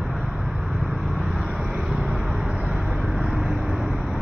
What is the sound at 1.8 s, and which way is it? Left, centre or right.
Vehicle, centre.